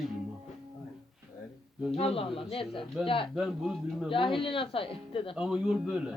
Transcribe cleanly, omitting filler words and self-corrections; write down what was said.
Değilim ha. Yani yol Allah Allah, neyse. böyle söylüyor. Ben bunu bilmem Cahilliğine say dedi. ama yol böyle.